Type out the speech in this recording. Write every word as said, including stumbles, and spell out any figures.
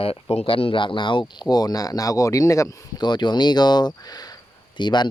ป้องกันรากหนาวก็หนาหนาวก็ดินนะครับ ก็ช่วงนี้ก็ ที่บ้าน